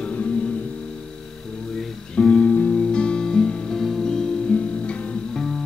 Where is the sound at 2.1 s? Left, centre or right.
Left.